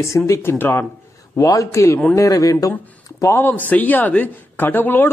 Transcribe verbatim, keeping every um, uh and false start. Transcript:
சிந்திக்கின்றான். வாழ்க்கையில் முன்னேற வேண்டும், பாவம் செய்யாது கடவுளோடு.